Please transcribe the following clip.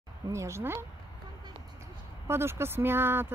Нежная. Подушка смята.